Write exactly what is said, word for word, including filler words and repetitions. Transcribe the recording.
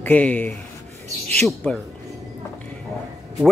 Oke, super.